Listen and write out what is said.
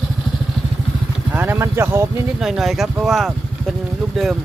น้ำมันจะหอบนิดๆหน่อยๆครับเพราะว่าเป็นลูกเดิม